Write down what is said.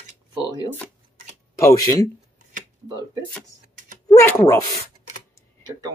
Full heal. Potion. Vulpix. Rockruff.